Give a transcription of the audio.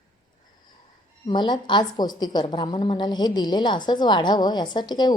मला आज पोचती कर. ब्राह्मण म्हणाले, हे दिलेलं असंच वाढावं यासाठी काही.